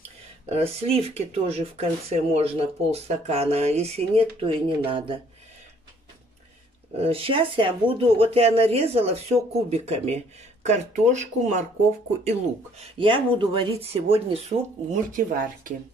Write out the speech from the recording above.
Сливки тоже в конце можно полстакана, а если нет, то и не надо. Сейчас я буду, вот я нарезала все кубиками. Картошку, морковку и лук. Я буду варить сегодня суп в мультиварке.